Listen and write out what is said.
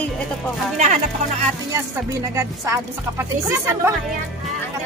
Ito po. Pag hinahanap ako ng ate niya, sasabihin agad sa kapatid ko. Nasaan ba? Yan?